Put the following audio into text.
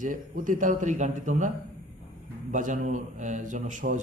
যে অতি তাড়াতাড়ি গানটি তোমরা বাজানোর জন্য সহজ।